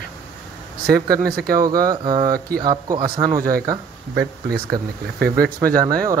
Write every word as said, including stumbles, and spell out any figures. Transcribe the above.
Save करने से क्या होगा कि आपको आसान हो जाएगा बेट प्लेस करने के लिए। फेवरेट्स में जाना है और।